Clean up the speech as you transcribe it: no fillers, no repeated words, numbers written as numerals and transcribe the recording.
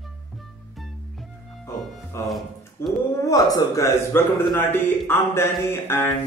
What's up guys, welcome to the Naati. I'm Danny and